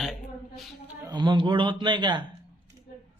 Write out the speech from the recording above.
मग गोड होत नाही का?